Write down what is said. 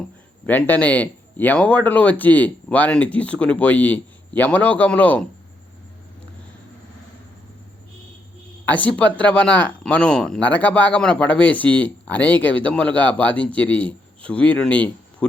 వెంటనే యమభటులు వచ్చి వారిని తీసుకుని పోయి యమలోకంలో అసిపత్రవన మను నరకభాగమున పడవేసి అనేక విధములుగా బాధించిరి. సువీరుని.